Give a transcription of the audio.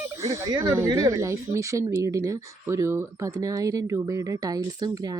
അതായത് life mission വീടിന് ഒരു 10,000 രൂപയുടെ ടൈൽസും.